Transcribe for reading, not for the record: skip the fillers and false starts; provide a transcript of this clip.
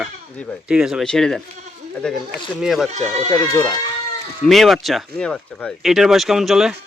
জি ভাই। ঠিক আছে ভাই, ছেড়ে দেন। এই দেখেন একটা মেয়ে বাচ্চা, ওটারই জোড়া। মেয়ে বাচ্চা। মেয়ে বাচ্চা ভাই। এটার বয়স কেমন চলে?